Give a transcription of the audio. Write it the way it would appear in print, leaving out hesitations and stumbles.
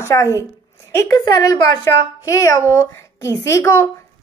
है। एक सरल भाषा है या वो किसी को।